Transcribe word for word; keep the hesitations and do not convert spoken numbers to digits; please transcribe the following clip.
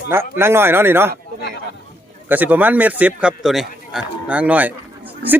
นะนางน้อยเนาะนี่เนาะ ก็สิประมาณเมตรสิบครับตัวนี้อ่ะนางน้อยสิบ